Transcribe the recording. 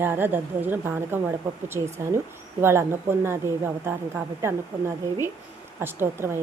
దద్దోజనం, పానకం, వడపప్పు చేశాను. ఇవాళ అన్నపూర్ణాదేవి అవతారం కాబట్టి అన్నపూర్ణాదేవి అష్టోత్తరం.